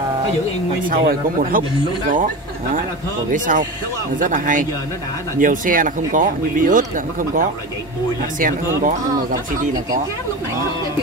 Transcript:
Đằng sau này có một hốc gió đó, của ghế sau rất là hay. Nhiều xe là không có, như Vios cũng không có, Accent cũng không có, nhưng mà dòng City là có.